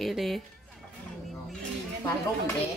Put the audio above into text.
เลย ปลาล่มเด้